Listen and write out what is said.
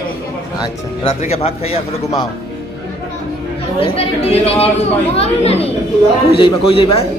আচ্ছা, রাত্রিকে ভাত খাইয়া তারপরে ঘুমাও। কই যাইবা, কই যাইবা?